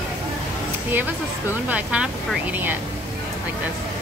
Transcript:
He gave us a spoon, but I kind of prefer eating it like this.